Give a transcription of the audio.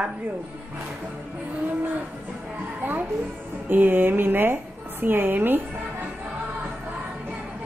W. M. W. E M, né? Sim, é M.